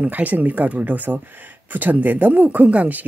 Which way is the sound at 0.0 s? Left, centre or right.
Right.